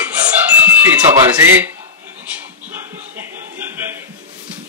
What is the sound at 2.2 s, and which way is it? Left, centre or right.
Music, centre.